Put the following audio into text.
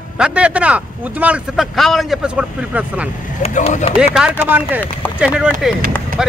పెద్ద ఎత్తున ఉద్యమాలకు సిద్ధం కావాలని చెప్పేసి కూడా పిలుపునిస్తున్నాను. ఈ కార్యక్రమానికి ఇచ్చేసినటువంటి మరి.